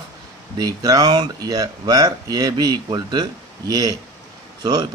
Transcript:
The ground where AB equal to A. So.